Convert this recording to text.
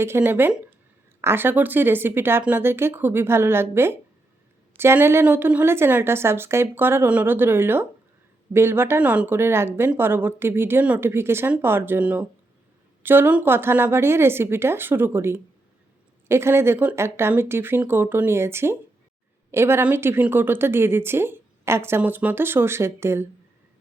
দেখে নেবেন। আশা করছি রেসিপিটা আপনাদেরকে খুবই ভালো লাগবে। চ্যানেলে নতুন হলে চ্যানেলটা সাবস্ক্রাইব করার অনুরোধ রইল। Bell button on করে রাখবেন পরবর্তী ভিডিও নোটিফিকেশান পাওয়ার জন্য। চলুন কথা না বাড়িয়ে রেসিপিটা শুরু করি। এখানে দেখুন একটা আমি টিফিন কৌটো নিয়েছি। এবার আমি টিফিন কৌটোতে দিয়ে দিচ্ছি 1 চামচ মতো সর্ষের তেল।